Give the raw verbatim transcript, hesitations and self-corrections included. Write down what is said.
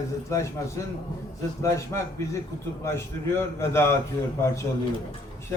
Zıtlaşmasın. Zıtlaşmak bizi kutuplaştırıyor ve dağıtıyor, parçalıyor. İşte.